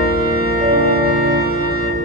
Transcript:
(no speech)